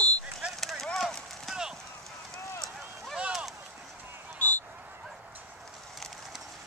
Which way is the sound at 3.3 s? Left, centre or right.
Centre.